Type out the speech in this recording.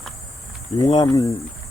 용암.